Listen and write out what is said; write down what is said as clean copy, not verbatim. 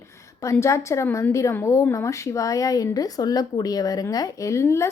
பஞ்சாட்சர மந்திரம் ஓம் நம சிவாயா என்று சொல்லக்கூடியவருங்க. எல்லா.